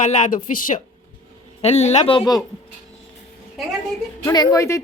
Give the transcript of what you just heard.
ಅಲ್ಲ, ಅದು ಫಿಶ್ ಎಲ್ಲ. ಬೌ ಬೌ. ನೋಡಿ ಹೆಂಗ್ ಹೋಯ್ತೈತೆ.